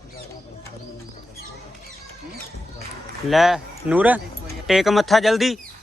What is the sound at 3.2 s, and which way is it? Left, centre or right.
Speech, centre.